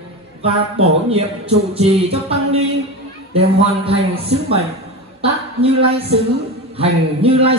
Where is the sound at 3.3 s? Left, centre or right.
Centre.